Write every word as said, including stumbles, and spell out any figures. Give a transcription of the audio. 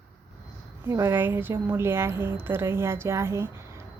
हे बघा, ह्या ज्या मुली आहे तर ह्या ज्या आहे.